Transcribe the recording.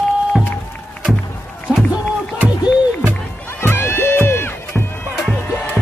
장성호 파이팅! 파이팅! 파이팅!